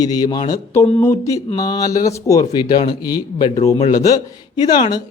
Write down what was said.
വീതിയുമാണ്. 94.5 square ഫീറ്റാണ് ഈ bedroom ഉള്ളത്. ഇതാണ്.